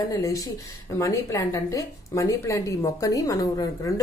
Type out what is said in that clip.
లేచి money plant అంటే money plant ఈ మొక్కని మనం రెండు